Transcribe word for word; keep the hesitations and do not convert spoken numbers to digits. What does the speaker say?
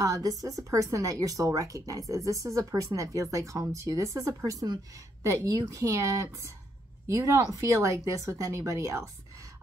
Uh, this is a person that your soul recognizes. This is a person that feels like home to you. This is a person that you can't, you don't feel like this with anybody else.